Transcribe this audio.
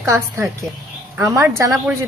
কাজ থাকে। আমার জানা পরিচিত।